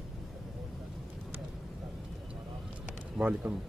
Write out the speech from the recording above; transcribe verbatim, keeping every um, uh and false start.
वालेकुम।